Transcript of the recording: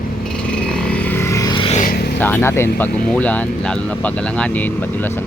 Saan natin pag umulan, lalo na pag alanganin, madulas ang